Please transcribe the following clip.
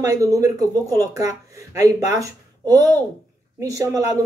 Aí no número que eu vou colocar aí embaixo, ou me chama lá no